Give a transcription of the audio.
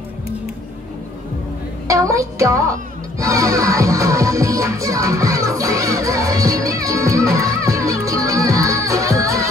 Oh my god.